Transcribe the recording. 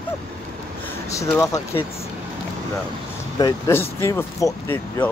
Should have laugh at kids. No. Mate, this stream of fucking yo.